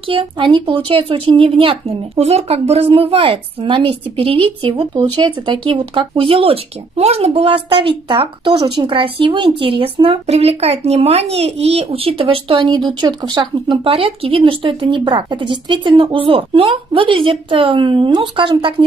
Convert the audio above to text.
Они получаются очень невнятными. Узор как бы размывается на месте перевития, и вот получаются такие вот как узелочки. Можно было оставить так, тоже очень красиво, интересно, привлекает внимание, и учитывая, что они идут четко в шахматном порядке, видно, что это не брак, это действительно узор. Но выглядит, ну, скажем так, не